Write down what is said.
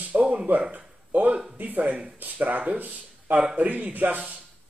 Own work, all different struggles are really just